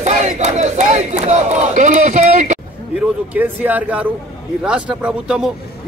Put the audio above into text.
ఈరోజు కేసీఆర్ గారు ఈ రాష్ట్ర ప్రభుత్వము.